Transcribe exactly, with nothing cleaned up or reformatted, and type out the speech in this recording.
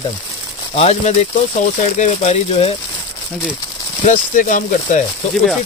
आज मैं देखता हूँ साउथ साइड का व्यापारी जो है हाँ जी ट्रस्ट से काम करता है, तो उसी।